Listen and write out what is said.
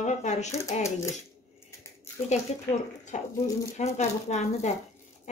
Qarışır, əriyir. Bir də ki, bu yumurtanın qabıqlarını da.